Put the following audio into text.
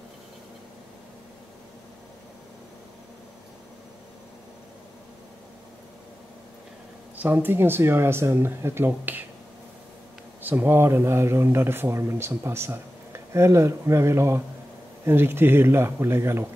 Så antingen så gör jag sen ett lock som har den här rundade formen som passar. Eller om jag vill ha en riktig hylla och lägga lock.